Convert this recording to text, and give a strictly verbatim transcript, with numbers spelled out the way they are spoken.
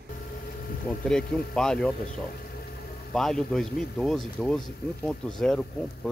Encontrei aqui um Palio, ó, pessoal. Palio dois mil e doze, doze, um ponto zero completo.